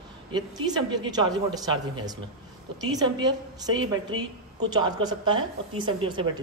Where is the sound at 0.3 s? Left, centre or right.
Centre.